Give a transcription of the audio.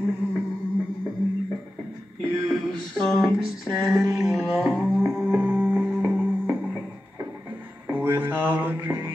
You saw me standing alone without a dream.